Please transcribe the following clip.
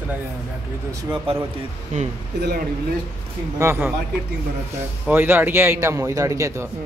ಚೆನ್ನಾಗಿದೆ ಮ್ಯಾಟ್. ಇದು ಶಿವ ಪಾರ್ವತಿ. ಇದೆಲ್ಲ ನೋಡಿ, ವಿಲೇಜ್ ಥೀಮ್ ಬರುತ್ತೆ, ಮಾರ್ಕೆಟ್ ಥೀಮ್ ಬರುತ್ತೆ. ಓ, ಇದು ಅಡುಗೆ ಐಟಮು, ಇದು ಅಡುಗೆದು.